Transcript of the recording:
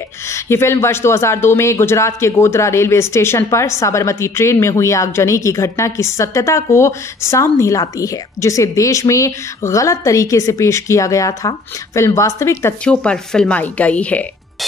ये फिल्म वर्ष 2002 में गुजरात के गोधरा रेलवे स्टेशन पर साबरमती ट्रेन में हुई आगजनी की घटना की सत्यता को सामने लाती है, जिसे देश में गलत तरीके से पेश किया गया था। फिल्म वास्तविक तथ्यों पर फिल्माई गई है।